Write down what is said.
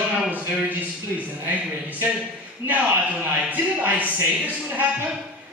Jonah was very displeased and angry, and he said, "Now, Adonai, didn't I say this would happen?"